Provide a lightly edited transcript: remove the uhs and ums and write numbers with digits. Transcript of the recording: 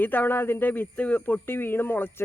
ഈ തവണ അതിന്റെ വിത്ത് പൊട്ടി വീണ് മുളച്ച്.